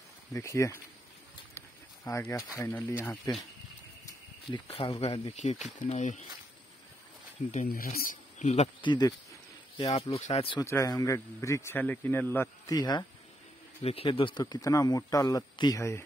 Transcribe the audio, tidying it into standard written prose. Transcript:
देखिए आ गया फाइनली, यहाँ पे लिखा हुआ है। देखिए कितना ये डेंजरस लत्ती। देख ये आप लोग शायद सोच रहे होंगे वृक्ष है, लेकिन ये लत्ती है। देखिए दोस्तों कितना मोटा लत्ती है ये।